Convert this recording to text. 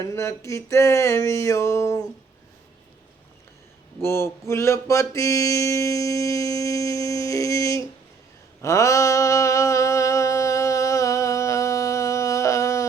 કીતે વિયો ગોકુલપતિ. હા.